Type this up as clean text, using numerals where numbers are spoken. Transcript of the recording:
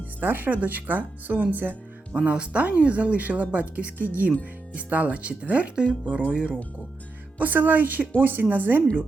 Старша дочка сонця. Вона останньою залишила батьківський дім і стала четвертою порою року. Посилаючи осінь на землю,